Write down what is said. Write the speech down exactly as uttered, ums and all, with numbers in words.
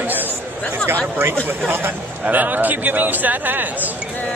It's got a bracelet on. Then I'll keep giving you sad hands.